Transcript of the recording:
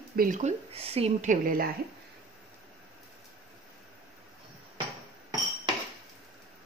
बिलकुल सीम ठेवलेला आहे.